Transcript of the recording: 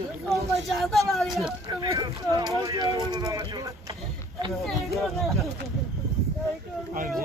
Son bacağı da var yaptım. Son bacağını.